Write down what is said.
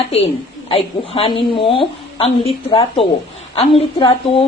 Natin ay kuhanin mo ang litrato. Ang litrato.